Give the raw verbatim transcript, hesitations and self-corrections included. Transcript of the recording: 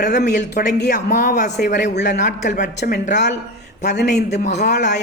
பிரதமையில் தொடங்கி அமாவாசை வரை உள்ள நாட்கள் பட்சம் என்றால் பதினைந்து மகாலய.